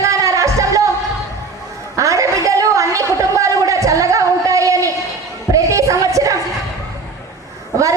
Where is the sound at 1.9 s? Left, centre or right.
Right.